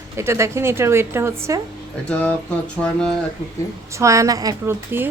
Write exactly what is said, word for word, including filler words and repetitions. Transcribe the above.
এটা দেখেন, এটার ওয়েটটা হচ্ছে এটা আপনার ছয় আনা এক রত্তি। ছয় আনা এক রত্তি।